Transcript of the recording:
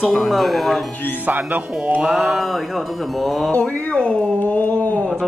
中了我！闪的火！哇，你看我中什么？哎呦！我中。